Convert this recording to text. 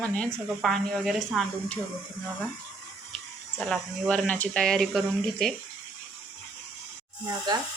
म्हणे सगळं पाणी वगैरे सांडून ठेवलं होतं बघा. चला, आता मी वरणाची तयारी करून घेते. बघा.